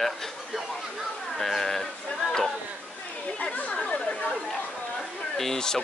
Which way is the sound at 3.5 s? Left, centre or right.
Left.